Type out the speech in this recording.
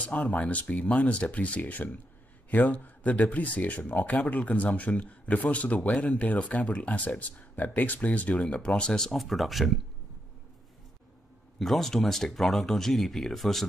R minus P minus depreciation. Here, the depreciation or capital consumption refers to the wear and tear of capital assets that takes place during the process of production. Gross domestic product or GDP refers to